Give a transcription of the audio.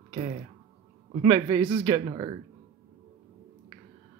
Okay. My face is getting hard.